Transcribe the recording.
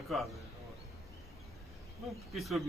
Закази. От. Ну, після обіду.